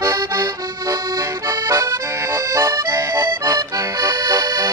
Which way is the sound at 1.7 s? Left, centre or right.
Right.